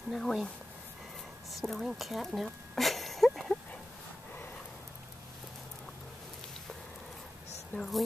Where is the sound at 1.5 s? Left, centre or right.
Centre.